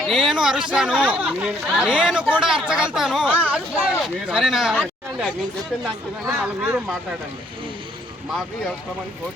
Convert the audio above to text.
నేను అరుస్తాను, నేను కూడా అరచగలుగుతాను, సరేనా? నేను చెప్పిన దానికి వినండి, మళ్ళీ మీరు మాట్లాడండి. మాకు అవసరమని.